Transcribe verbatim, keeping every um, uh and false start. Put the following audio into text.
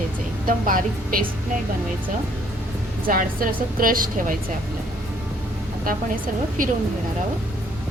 एकदम बारीक पेस्ट नाही बनवायचं, जाडसर असं क्रश ठेवायचं आहे आपल्याला. आता आपण हे सर्व फिरवून घेणार आहोत.